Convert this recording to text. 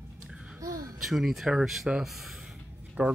Toony Terror stuff.